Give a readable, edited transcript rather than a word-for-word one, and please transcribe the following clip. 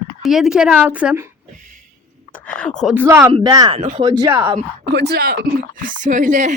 7 kere 6. Hocam ben, hocam, hocam. Söyle.